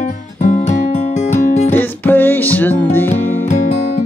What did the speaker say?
Is patiently.